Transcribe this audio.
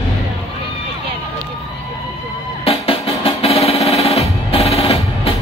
(no speech)